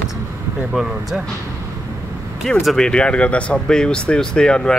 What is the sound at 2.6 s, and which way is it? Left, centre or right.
Speech, centre.